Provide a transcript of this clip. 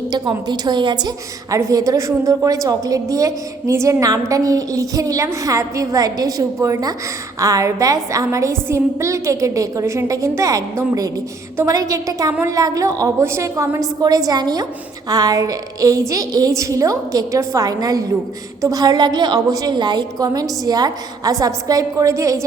কেকটা কমপ্লিট হয়ে গেছে। আর ভেতরে সুন্দর করে চকলেট দিয়ে নিজের নামটা নিয়ে লিখে নিলাম, হ্যাপি বার্থডে সুপর্ণা। আর ব্যাস, আমার এই সিম্পল কেকের ডেকোরেশনটা কিন্তু একদম রেডি। তোমাদের কেকটা কেমন লাগলো অবশ্যই কমেন্টস করে জানিও। আর এই যে এই ছিল কেকটার ফাইনাল লুক। তো ভালো লাগলে অবশ্যই like, comment, share আর সাবস্ক্রাইব করে দিও। এই যে।